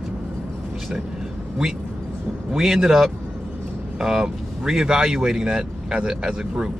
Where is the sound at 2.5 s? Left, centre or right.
Centre.